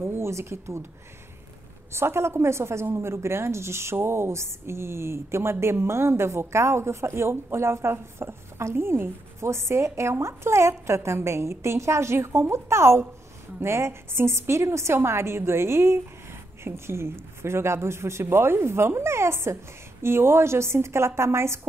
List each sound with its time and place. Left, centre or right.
0.0 s a woman's voice: right
1.9 s a woman's voice: right